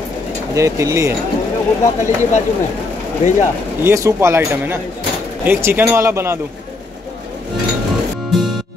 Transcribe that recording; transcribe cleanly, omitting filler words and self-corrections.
अच्छा, ये तिल्ली है। गुर्दा कलेजी बाजू में भेजा। ये सूप वाला आइटम है ना? एक चिकन वाला बना दो।